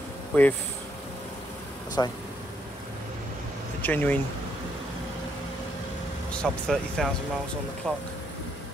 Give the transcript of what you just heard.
With, I say, a genuine sub 30,000 miles on the clock.